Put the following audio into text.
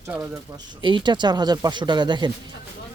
4500। এইটা 4500 টাকা। দেখেন।